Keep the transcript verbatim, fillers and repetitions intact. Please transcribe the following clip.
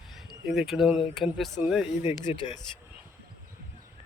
ఇది ఇక్కడ కనిపిస్తుంది, ఇది ఎగ్జిట్ హ్యాచ్.